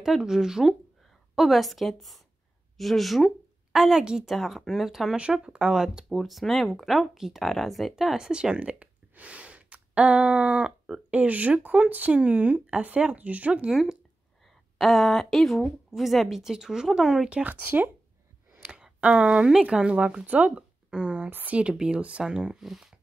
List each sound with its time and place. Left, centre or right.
0.0 s a woman's voice: centre
3.7 s speech: centre
4.3 s a woman's voice: centre
5.1 s speech: centre
6.0 s a woman's voice: centre
8.0 s speech: centre
11.1 s speech: right
13.7 s a woman's voice: centre
17.3 s speech: right
17.6 s speech: right
18.6 s speech: centre
21.3 s speech: right
21.7 s speech: centre